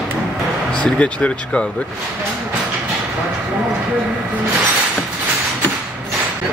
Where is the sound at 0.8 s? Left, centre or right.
Centre.